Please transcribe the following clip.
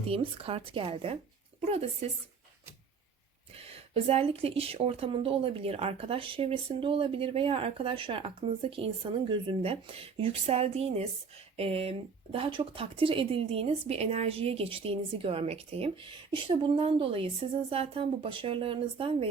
Dediğimiz kart geldi. Burada siz özellikle iş ortamında olabilir, arkadaş çevresinde olabilir veya arkadaşlar aklınızdaki insanın gözünde yükseldiğiniz, daha çok takdir edildiğiniz bir enerjiye geçtiğinizi görmekteyim. İşte bundan dolayı sizin zaten bu başarılarınızdan ve